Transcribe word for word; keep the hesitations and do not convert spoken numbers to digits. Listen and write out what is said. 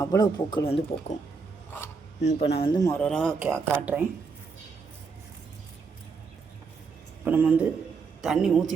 அவ்வளோ பூக்கள் வந்து பூக்கும். இப்போ நான் வந்து மொரராக கா காட்டுறேன். இப்போ நம்ம வந்து தண்ணி ஊற்றி.